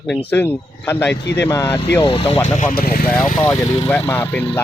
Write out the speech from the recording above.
หนึ่งซึ่งท่านใดที่ได้มาเที่ยวจังหวัดนครปฐมแล้วก็อย่าลืมแวะมาเป็นร้าน